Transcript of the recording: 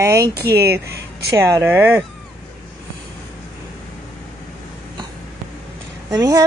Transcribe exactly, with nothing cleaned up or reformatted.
Thank you, Chowder. Let me have.